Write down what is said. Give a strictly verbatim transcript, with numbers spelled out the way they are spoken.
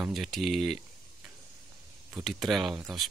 Menjadi body trail atau.